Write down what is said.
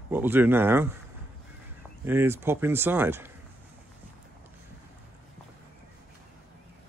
What we'll do now is pop inside.